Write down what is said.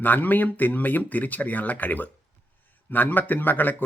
നന്മയും തിന്മയും തിരിച്ചറിയാനുള്ള കഴിവ്. നന്മ തിന്മകളെ.